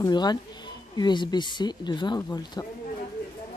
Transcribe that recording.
Mural USB-C de 20 volts.